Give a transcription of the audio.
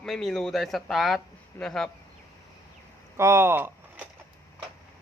ไม่มีรูไดสตาร์ทนะครับ ก็